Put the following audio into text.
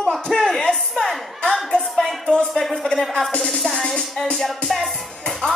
Kill. Yes, man. Uncle Spank, don't spec, respect in every aspect of the time. And you're the best.